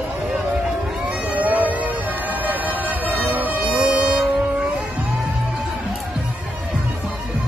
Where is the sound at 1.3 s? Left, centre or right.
Centre.